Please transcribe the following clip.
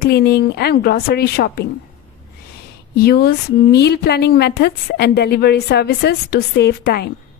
Cleaning, and grocery shopping. Use meal planning methods and delivery services to save time.